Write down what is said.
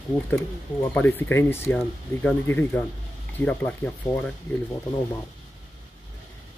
Curta, o aparelho fica reiniciando, ligando e desligando. Tira a plaquinha fora e ele volta ao normal.